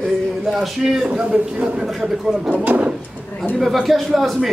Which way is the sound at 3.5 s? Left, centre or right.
Centre.